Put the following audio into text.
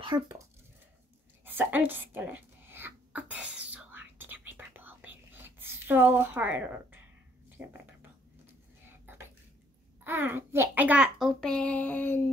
Purple. So I'm just gonna, oh, this is so hard to get my purple open. It's so hard to get my purple open. Ah, there, I got open.